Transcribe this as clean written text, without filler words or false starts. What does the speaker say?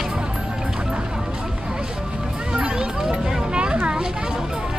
แม่คะ